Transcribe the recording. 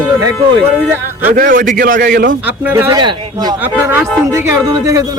হ্যাঁ, কই? ওই যে ওইদিক গেল, আগায় গেল। আপনারা আসছেন দেখে আর জন্য দেখে।